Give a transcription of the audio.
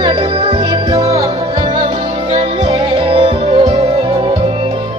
ได้ปลอบคำนั้นแล้ว